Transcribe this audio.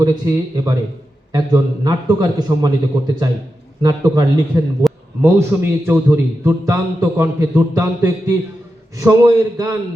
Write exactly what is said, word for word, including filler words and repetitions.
করেছি। এবারে একজন নাট্যকারকে সম্মানিত করতে চাই। নাট্যকার লিখেন মৌসুমী চৌধুরী, দুর্দান্ত কণ্ঠে দুর্দান্ত একটি সময়ের গান।